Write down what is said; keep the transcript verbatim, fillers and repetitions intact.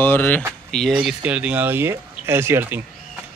और ये इसकी अर्थिंग आ गई है, ऐसी अर्थिंग।